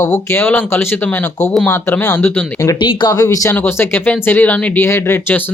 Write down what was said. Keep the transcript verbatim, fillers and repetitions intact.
కేవలం కలుషితమైన కొవ్వు మాత్రమే అందుతుంది. ఇంకా టీ, కాఫీ విషయానికి వస్తే కెఫెన్ శరీరాన్ని డిహైడ్రేట్ చేస్తుంది.